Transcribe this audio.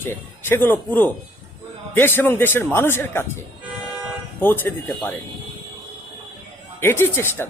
সেগুলো পুরো দেশ এবং দেশের মানুষের কাছে পৌঁছে দিতে পারেনি। এটি চেষ্টা।